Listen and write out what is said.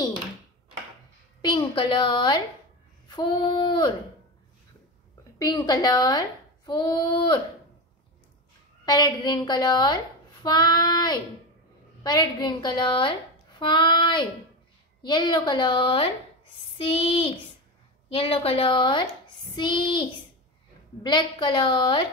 Pink color 4. Pink color 4. Parrot green color 5. Parrot green color 5. Yellow color 6. Yellow color 6. Black color.